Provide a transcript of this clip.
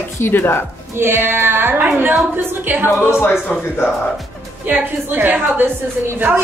Heat it up. Yeah, I don't know, because look at how No, those lights don't get that hot. Yeah, because look at how this isn't even. Oh.